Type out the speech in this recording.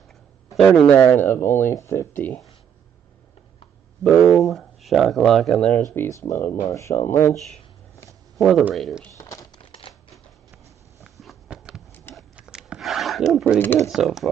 39 of only 50. Boom. Shakalaka, and there's Beast Mode Marshawn Lynch for the Raiders. Doing pretty good so far.